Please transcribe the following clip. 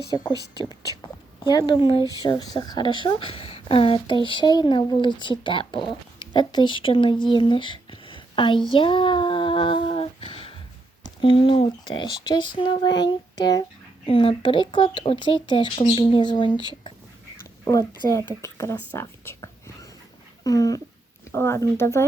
Костюмчик. Я думаю, що все хорошо, та й ще й на вулиці тепло. А ти що надінеш? А я, ну, теж щось новеньке. Наприклад, оцей теж комбінезончик. Оце такий красавчик. Ладно, давай.